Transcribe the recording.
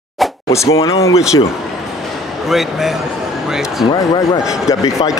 What's going on with you? Great, man. Great. Right. Got big fight.